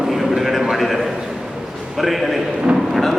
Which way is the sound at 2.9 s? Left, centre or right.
Centre.